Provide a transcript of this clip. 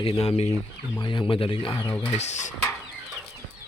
Namin mamayang madaling araw, guys.